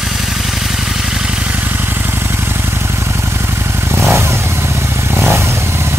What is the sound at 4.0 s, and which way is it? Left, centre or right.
Motorcycle, right.